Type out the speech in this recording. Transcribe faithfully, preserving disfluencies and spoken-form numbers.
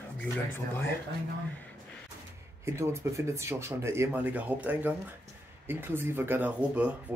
Am Julian vorbei. Hinter uns befindet sich auch schon der ehemalige Haupteingang, inklusive Garderobe.